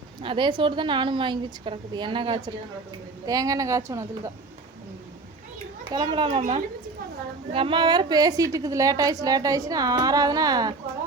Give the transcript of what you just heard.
அதே சோறு தான் நானும் வாங்கி வச்சு கிடக்குது. எண்ணெய் காய்ச்சல், தேங்காய் எண்ணெய் காய்ச்சணும் அதில் தான். கிளம்பலாமாம்மா? எங்கள் அம்மா வேறு பேசிகிட்டு இருக்குது, லேட் ஆயிடுச்சு லேட் ஆயிடுச்சுன்னு. ஆறாவதுனா.